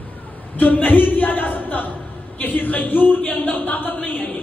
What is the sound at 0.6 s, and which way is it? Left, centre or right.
A man's voice, left.